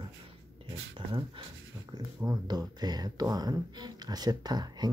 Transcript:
되었다. 그리고 너 배 또한 עשתה.